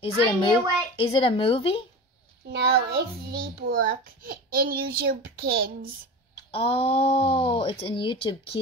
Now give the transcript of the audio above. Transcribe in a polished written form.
Is it a movie? Is it a movie? No, it's the book in YouTube Kids. Oh, it's in YouTube Kids.